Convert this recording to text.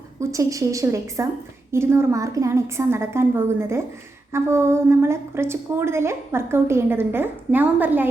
ഉച്ചയ്ക്ക് ശേഷം ഒരു എക്സാം, 200 മാർക്കിനാണ് എക്സാം നടക്കാൻ പോകുന്നത്. അപ്പോൾ നമ്മൾ കുറച്ച് കൂടുതൽ വർക്കൗട്ട് ചെയ്യേണ്ടതുണ്ട്. നവംബറിലായി.